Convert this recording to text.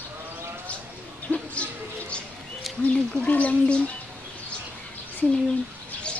May nagbibilang din. Sino yun?